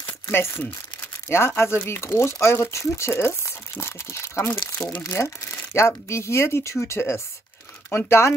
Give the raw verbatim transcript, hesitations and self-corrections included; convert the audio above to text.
messen. Ja, also wie groß eure Tüte ist. Hab ich nicht richtig stramm gezogen hier. Ja, wie hier die Tüte ist. Und dann